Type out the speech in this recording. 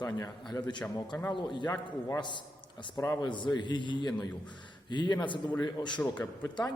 Питання глядача мого каналу: як у вас справи з гігієною? Гігієна — це доволі широке питання.